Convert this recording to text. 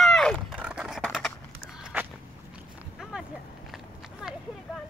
I'm about to hit a guy.